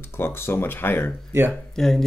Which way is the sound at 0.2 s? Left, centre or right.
Left.